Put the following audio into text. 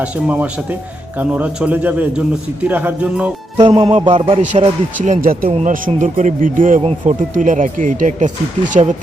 হাশেম মামার সাথে, কারণ ওরা চলে যাবে, এর জন্য স্মৃতি রাখার জন্য। তার মামা বারবার ইশারা দিচ্ছিলেন যাতে ওনার সুন্দর করে ভিডিও এবং ফটো তুলে রাখি, এটা একটা স্মৃতি হিসাবে।